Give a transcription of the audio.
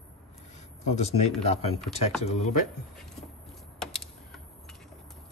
I'll just neaten it up and protect it a little bit.